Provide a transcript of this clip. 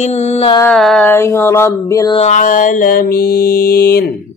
Lillahi rabbil alamin.